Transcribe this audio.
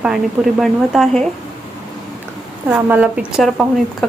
पाणीपुरी बनवत आहे. तर आम्हाला पिक्चर पाहून इतकं.